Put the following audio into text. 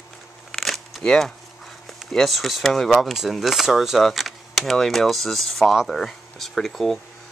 Yeah. Yes, Swiss Family Robinson. This stars Hayley Mills' father. That's pretty cool.